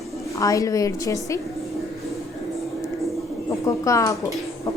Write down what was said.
Oil వేడి చేసి ఒక్కొక్క ఆకు.